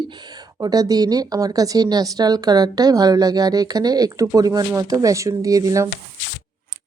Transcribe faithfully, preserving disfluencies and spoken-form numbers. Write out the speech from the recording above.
ওটা দিইনি। আমার কাছে এই ন্যাচারাল কালারটাই ভালো লাগে। আর এখানে একটু পরিমাণ মতো বেসন দিয়ে দিলাম।